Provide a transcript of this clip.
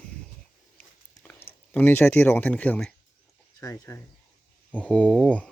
ตรงนี้ใช่ที่รองแท่นเครื่องไหม ใช่ใช่ โอ้โห